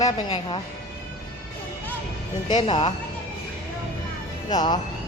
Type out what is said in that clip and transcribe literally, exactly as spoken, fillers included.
แรกเป็นไงคะ ตื่นเต้นเหรอ เหรอ?